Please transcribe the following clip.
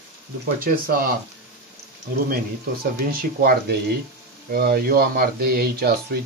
După ce s-a rumenit, o să vin și cu ardeii. Eu am ardei aici sweet.